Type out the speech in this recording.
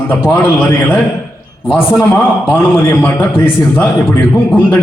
அந்த பாடல் வரிகளை வசனமா பானுமதி அம்மாட்ட பேசியிருந்தா எப்படி இருக்கும்? குண்டடி.